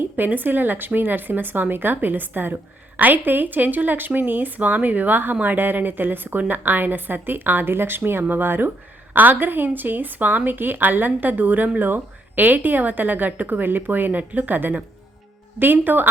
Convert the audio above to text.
పెనుశిల లక్ష్మీ నరసింహస్వామిగా పిలుస్తారు. అయితే చెంచులక్ష్మిని స్వామి వివాహమాడారని తెలుసుకున్న ఆయన సతి ఆదిలక్ష్మి అమ్మవారు ఆగ్రహించి స్వామికి అల్లంత దూరంలో ఏటి అవతల గట్టుకు వెళ్ళిపోయినట్లు కథనం. దీంతో